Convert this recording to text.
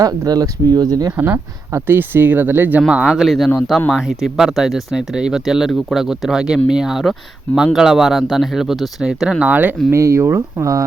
ಗೃಹಲಕ್ಷ್ಮಿ ಯೋಜನೆ ಹಣ ಅತಿ ಶೀಘ್ರದಲ್ಲೇ ಜಮಾ ಆಗಲಿದೆ ಅನ್ನುವಂಥ ಮಾಹಿತಿ ಬರ್ತಾ ಇದೆ ಸ್ನೇಹಿತರೆ. ಇವತ್ತೆಲ್ಲರಿಗೂ ಕೂಡ ಗೊತ್ತಿರೋ ಹಾಗೆ ಮೇ 6 ಮಂಗಳವಾರ ಅಂತಾನೆ ಹೇಳ್ಬೋದು ಸ್ನೇಹಿತರೆ. ನಾಳೆ ಮೇ 7.